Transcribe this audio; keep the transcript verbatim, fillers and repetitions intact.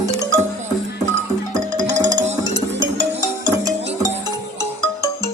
(no speech)